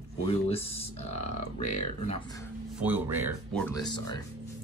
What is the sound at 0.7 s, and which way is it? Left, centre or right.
Speech, centre.